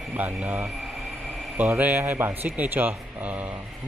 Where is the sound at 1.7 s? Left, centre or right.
Right.